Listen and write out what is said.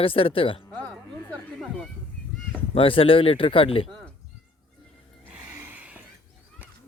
सरतं का? मग सरले लिटर काढले.